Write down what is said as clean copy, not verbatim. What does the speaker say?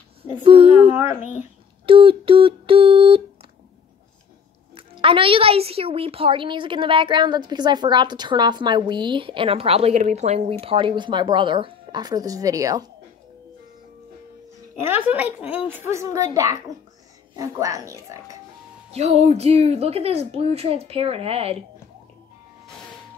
This will not harm me. Doot, doot, doot. I know you guys hear Wii Party music in the background. That's because I forgot to turn off my Wii, and I'm probably going to be playing Wii Party with my brother after this video. And also makes for some good background music. Yo, dude, look at this blue transparent head.